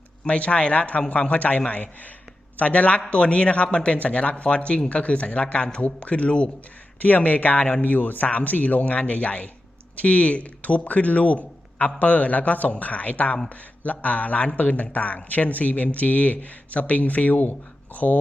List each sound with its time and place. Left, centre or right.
0.3 s speech: left
7.0 s speech: left